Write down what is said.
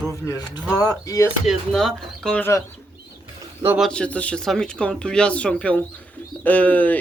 Również dwa i jest jedna, tylko że zobaczcie, co się samiczką tu jastrząb ją.